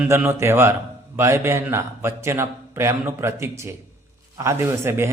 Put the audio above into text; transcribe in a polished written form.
રક્ષાબંધનનો તહેવાર ભાઈ બહેનના વચ્ચેના પ્રેમનું પ્રતીક છે. આ દિવસે બહેન.